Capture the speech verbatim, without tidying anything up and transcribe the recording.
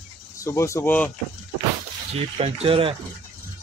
सुबह सुबह jeep puncture है।